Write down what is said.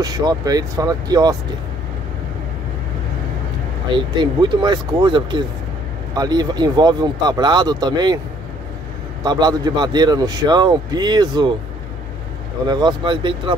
Shopping, aí eles falam quiosque. Aí tem muito mais coisa, porque ali envolve um tablado também. Tablado de madeira no chão, piso. É um negócio mais bem trabalhado.